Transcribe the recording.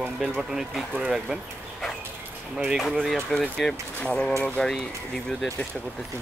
Bell বাটনে click করে রাখবেন। আমরা রেগুলারই আপনাদেরকে ভালো ভালো গাড়ি রিভিউ দেওয়ার চেষ্টা করতেছি।